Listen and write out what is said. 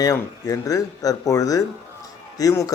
என்று தற்பொழுது திமுக.